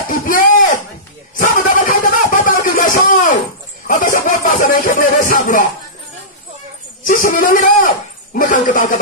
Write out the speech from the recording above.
TPF. Sabo dabar khai daba Patal Kanya song. Otoso vote bachanai khe bre sabro. Si sini nani rok. Mwkhang kwtal kwtal.